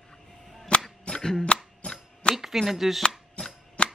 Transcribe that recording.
Ik vind het dus.